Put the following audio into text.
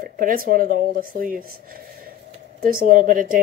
But it's one of the oldest leaves. There's a little bit of